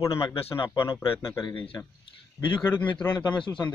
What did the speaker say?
માર્ગદર્શન આપવાનો પ્રયત્ન કરી રહી છે. બીજું ખેડૂત મિત્રોને તમે શું સંદેશ?